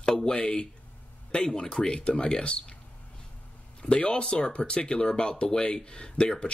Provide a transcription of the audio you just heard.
a way they want to create them, I guess. They also are particular about the way they are